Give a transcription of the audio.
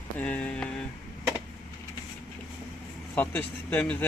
Satış sitemize.